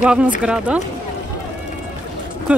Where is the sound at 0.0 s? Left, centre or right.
Centre.